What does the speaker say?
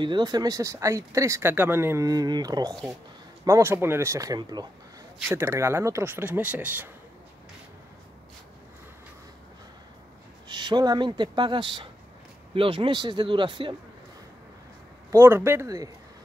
Y de 12 meses hay 3 que acaban en rojo. Vamos a poner ese ejemplo. Se te regalan otros 3 meses. Solamente pagas los meses de duración por verde.